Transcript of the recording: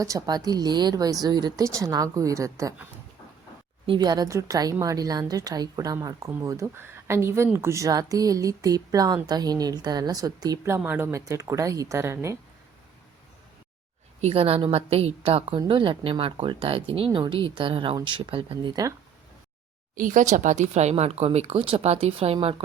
Chapati layer wise ಇರುತ್ತೆ, ಚೆನ್ನಾಗೂ ಇರುತ್ತೆ. ನೀವು ಯಾರಾದರೂ ಟ್ರೈ ಮಾಡಿಲ್ಲ ಅಂದರೆ ಟ್ರೈ ಕೂಡ ಮಾಡ್ಕೊಬೋದು. ಆ್ಯಂಡ್ ಈವನ್ ಗುಜರಾತಿಯಲ್ಲಿ ತೇಪ್ಲಾ ಅಂತ ಏನು ಹೇಳ್ತಾರಲ್ಲ, ಸೊ ತೇಪ್ಲಾ ಮಾಡೋ ಮೆಥಡ್ ಕೂಡ ಈ ಥರನೇ. ಈಗ ನಾನು ಮತ್ತೆ ಹಿಟ್ಟು ಹಾಕ್ಕೊಂಡು ಲಟ್ನೆ ಮಾಡ್ಕೊಳ್ತಾ ಇದ್ದೀನಿ. ನೋಡಿ, ಈ ಥರ ರೌಂಡ್ ಶೇಪಲ್ಲಿ ಬಂದಿದೆ. ಈಗ ಚಪಾತಿ ಫ್ರೈ ಮಾಡ್ಕೊಬೇಕು. ಚಪಾತಿ ಫ್ರೈ ಮಾಡ್ಕೊಂಡು.